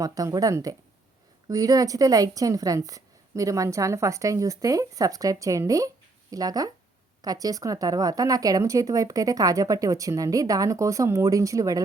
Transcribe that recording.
మొత్తం కూడా అంతే. వీడియో నచ్చితే లైక్ చేయండి ఫ్రెండ్స్. మీరు మన channel first time చూస్తే సబ్స్క్రైబ్ చేయండి. ఇలాగా కట్ చేసుకున్న తర్వాత నాకు ఎడమ చేతి వైపుకైతే కాజాపట్టి వచ్చిందండి. దానికోసం 3 ఇంచులు వెడల్పు.